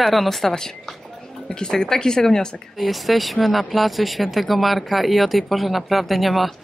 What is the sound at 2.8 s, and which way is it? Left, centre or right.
Speech, centre.